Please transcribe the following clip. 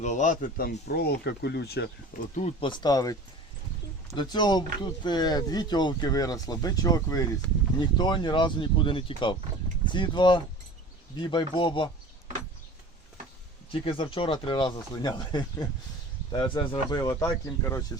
Долати, там проволока колюча, отут поставить. До цього тут дві тьолки виросло, бичок виріс. Ніхто ні разу нікуди не тікав. Ці два, Біба й Боба, тільки завчора три рази слиняли. Та я це зробив отак їм, коротше.